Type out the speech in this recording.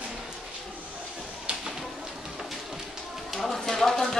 Vamos,